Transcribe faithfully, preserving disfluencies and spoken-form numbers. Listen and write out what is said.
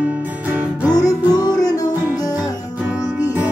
Pura pura nongga.